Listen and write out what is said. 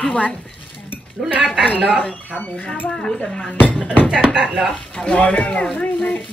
ที่วัด ลุนาตัดเหรอ ขาหมูรู้แต่มัน ลุงจันตัดเหรอ อร่อยอร่อย ไม่ไม่